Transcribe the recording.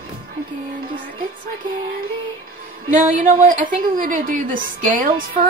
My candy, it's my candy. No, you know what? I think I'm going to do the scales first.